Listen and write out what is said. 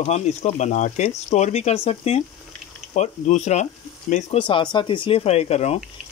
हम इसको बना के स्टोर भी कर सकते हैं। और दूसरा, मैं इसको साथ साथ इसलिए फ्राई कर रहा हूँ।